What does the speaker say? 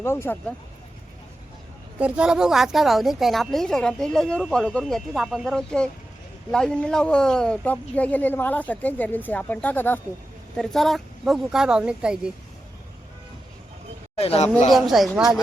बघू शकता. तर चला बघू आज काय भाव निघताय ना. आपल्या इंस्टाग्राम पेजला जरूर फॉलो करून घ्या. तिथं आपण दररोजचे लाईव्ह लाव टॉप जे गेलेले माल असतात त्यांच्या रील्स आपण टाकत असतो. तर चला बघू काय भाव निघताय ते. मीडियम साईज माल.